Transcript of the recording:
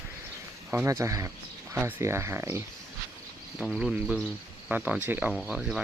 เขาน่าจะหักค่าเสียหาย ต้องลุ้นเบิ่งว่าตอนเช็คเอาท์เขาสิว่า